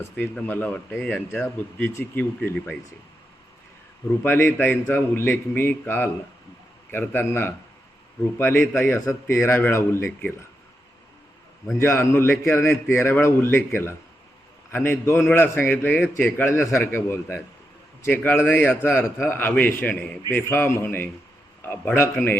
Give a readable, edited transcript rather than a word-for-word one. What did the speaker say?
असतील तर मला वाटते यांच्या बुद्धीची कीव केली पाहिजे. रुपालीताईंचा उल्लेख मी काल करताना रुपालीताई असा 13 वेळा उल्लेख केला, म्हणजे अनुल्लेख केला नाही, 13 वेळा उल्लेख केला आणि 2 वेळा सांगितले की चेकाळल्यासारखे बोलतायत. चेकाळणे याचा अर्थ आवेशणे, बेफाम होणे, भडकणे.